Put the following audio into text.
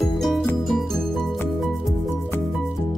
(no speech)